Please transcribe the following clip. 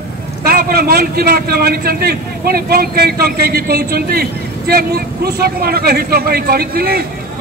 ତାପରେ ମନ କି ବାତରେ ମାନିଛନ୍ତି, ପୁଣି ବଙ୍କେଇ ଟଙ୍କେଇକି କହୁଛନ୍ତି ଯେ ମୁଁ କୃଷକମାନଙ୍କ ହିତ ପାଇଁ କରିଥିଲି।